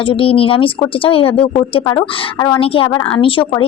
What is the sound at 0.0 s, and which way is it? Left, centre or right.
A woman's voice, centre.